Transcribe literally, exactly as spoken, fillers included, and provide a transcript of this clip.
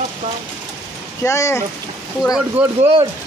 क्या है पूरा? Good good good.